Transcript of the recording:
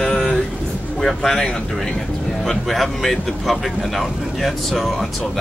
We are planning on doing it, but we haven't made the public announcement yet, so until